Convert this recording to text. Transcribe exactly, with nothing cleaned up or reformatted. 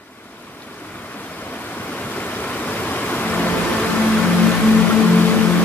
(no speech)